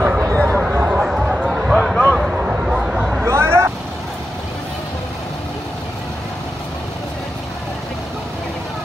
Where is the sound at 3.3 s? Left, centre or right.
Right.